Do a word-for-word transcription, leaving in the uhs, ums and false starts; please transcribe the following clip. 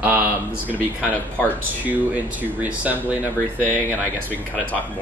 Um, this is gonna be kind of part two into reassembly and everything, and I guess we can kind of talk more.